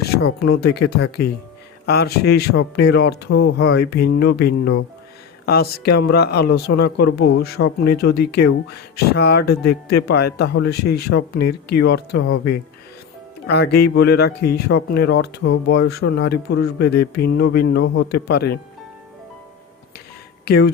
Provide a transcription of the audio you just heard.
স্বপ্ন দেখে থাকি, আর সেই স্বপ্নের অর্থও হয় ভিন্ন ভিন্ন। আজকে আমরা আলোচনা করব স্বপ্নে যদি কেউ ষাঁড় দেখতে পায় তাহলে সেই স্বপ্নের কী অর্থ হবে। আগেই বলে রাখি, স্বপ্নের অর্থ বয়স ও নারী পুরুষ ভেদে ভিন্ন ভিন্ন হতে পারে। কেউ